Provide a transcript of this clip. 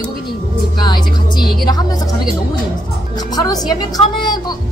외국인이니까 이제 같이 얘기를 하면서 가는 게 너무 재밌어. 바로 지하철 가는.